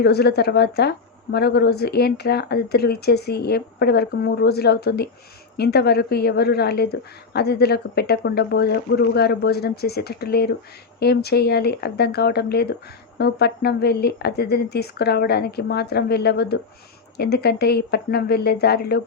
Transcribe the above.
రోజుల తర్వాత మరొక రోజు, ఏంట్రా అతిథులు ఇచ్చేసి ఎప్పటి వరకు 3 రోజులు అవుతుంది, ఇంతవరకు ఎవరూ రాలేదు. అతిథులకు పెట్టకుండా గురువుగారు భోజనం చేసేటట్టు లేరు. ఏం చేయాలి అర్థం కావటం లేదు. నువ్వు పట్నం వెళ్ళి అతిథిని తీసుకురావడానికి మాత్రం వెళ్ళవద్దు. ఎందుకంటే ఈ పట్నం వెళ్ళే దారిలో.